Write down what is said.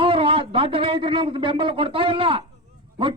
ದೊಡ್ಡ ರೈತರು ನಮ್ಗೆ ಬೆಂಬಲ ಕೊಡ್ತಾ ಇಲ್ಲ.